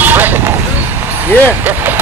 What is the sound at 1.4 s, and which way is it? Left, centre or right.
Speech, right.